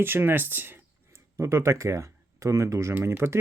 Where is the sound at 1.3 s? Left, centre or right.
Right.